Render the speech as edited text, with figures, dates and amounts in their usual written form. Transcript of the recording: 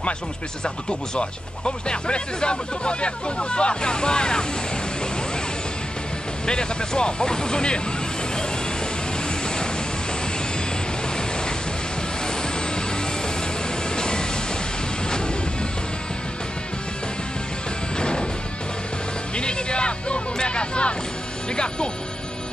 Mas vamos precisar do Turbo Zord. Vamos nessa! Precisamos do poder Turbo Zord agora! Beleza, pessoal, vamos nos unir! Iniciar Turbo Megazord! Ligar Turbo!